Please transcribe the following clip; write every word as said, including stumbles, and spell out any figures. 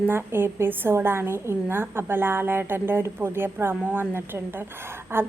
എന്ന എപ്പിസോഡാണ് ഇന്ന്. അപ്പോൾ ലാലേട്ടന്റെ ഒരു പുതിയ പ്രൊമോ വന്നിട്ടുണ്ട്. ആ.